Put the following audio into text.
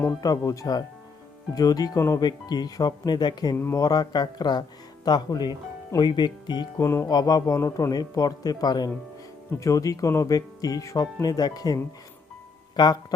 এমনটা বোঝায়। যদি কোনো ব্যক্তি স্বপ্নে দেখেন মরা কাকড়া, তাহলে ওই ব্যক্তি কোনো অভাব অনটনে পড়তে পারেন। যদি কোনো ব্যক্তি স্বপ্নে দেখেন কাকড়া।